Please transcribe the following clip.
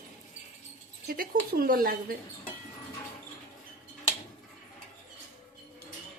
খেতে খুব সুন্দর লাগবে।